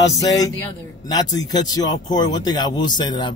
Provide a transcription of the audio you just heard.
I'll say, the other. Not to cut you off, Corey, one thing I will say that